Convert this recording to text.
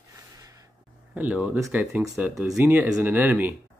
Hello, this guy thinks that the Xenia is an anemone.